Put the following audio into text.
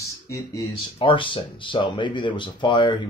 It is arson. So maybe there was a fire. He